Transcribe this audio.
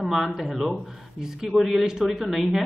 मानते हैं लोग, जिसकी कोई रियल स्टोरी तो नहीं है।